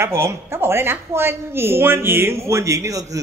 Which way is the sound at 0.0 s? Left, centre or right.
Right.